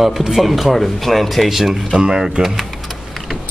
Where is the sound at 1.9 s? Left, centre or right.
Centre.